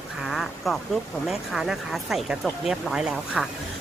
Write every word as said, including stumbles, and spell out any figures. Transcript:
ค้ากรอบรูปของแม่ค้านะคะ ใส่กระจกเรียบร้อยแล้วค่ะ